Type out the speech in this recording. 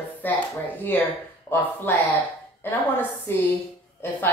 Fat right here, or flab, and I want to see if I